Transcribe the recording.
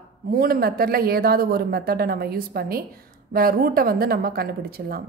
மூணு மெத்தடில் ஏதாவது ஒரு மெத்தடை நம்ம யூஸ் பண்ணி ரூட்டை வந்து நம்ம கண்டுபிடிச்சிடலாம்.